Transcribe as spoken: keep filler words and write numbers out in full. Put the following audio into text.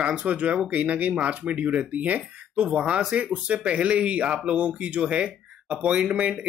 Transfer जो है वो कहीं ना कहीं मार्च में ड्यू रहती हैं, तो वहां से उससे पहले ही आप लोगों की जो है अपॉइंटमेंट।